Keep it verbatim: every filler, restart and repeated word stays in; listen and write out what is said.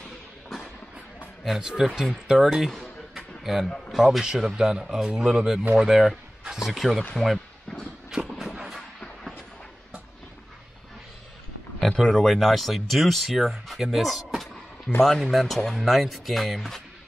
And it's fifteen thirty, and probably should have done a little bit more there to secure the point. And put it away nicely. Deuce here in this monumental ninth game.